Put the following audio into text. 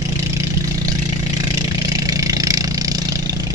(no speech)